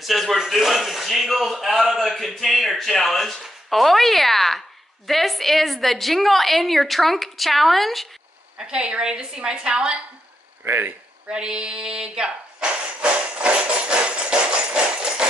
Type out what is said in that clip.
It says we're doing the Jingles Out of the Container Challenge. Oh yeah. This is the Jingle in Your Trunk Challenge. Okay, you ready to see my talent? Ready. Ready, go.